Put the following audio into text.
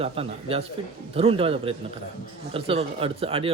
जाताना व्यासपीठ धरून ठेवायचा प्रयत्न करा. कसं बघ, अडचण आडी.